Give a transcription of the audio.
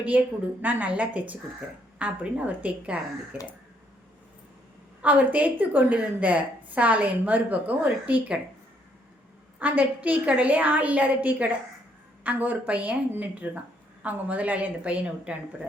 கொடு, நான் நல்லா தைச்சி கொடுக்குறேன் அப்படின்னு அவர் தைக்க ஆரம்பிக்கிறார். அவர் தேய்த்து கொண்டிருந்த சாலையின் மறுபக்கம் ஒரு டீ கடை. அந்த டீ கடையிலே ஆள் இல்லாத டீ கடை. அங்கே ஒரு பையன் நின்றுட்டுருக்கான். அவங்க முதலாளி அந்த பையனை விட்டு அனுப்புகிறார்.